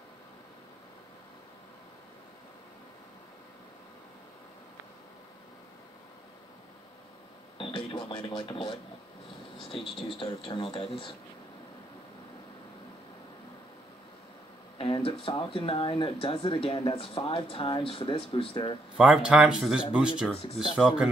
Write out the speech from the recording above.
Stage 1 landing light deployed. Stage 2 start of terminal guidance. And Falcon 9 does it again. That's 5 times for this booster. 5 times for this booster, this Falcon